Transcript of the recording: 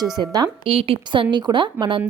చూసేద్దాం. ఈ టిప్స్ అన్నీ కూడా మన